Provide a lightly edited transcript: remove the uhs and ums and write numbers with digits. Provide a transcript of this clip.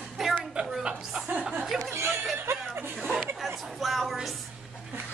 They're in groups. You can look at them as flowers.